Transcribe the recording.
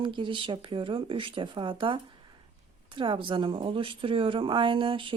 Giriş yapıyorum. 3 defa da trabzanımı oluşturuyorum. Aynı şekilde.